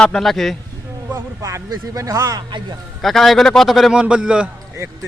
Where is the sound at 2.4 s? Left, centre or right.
Right.